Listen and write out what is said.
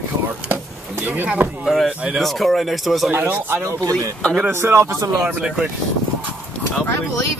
Car. All right, I know. This car right next to us. I don't believe. I'm gonna set off this alarm really quick. I believe.